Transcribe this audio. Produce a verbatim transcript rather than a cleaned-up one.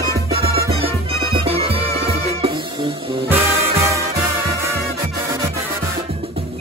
(no speech)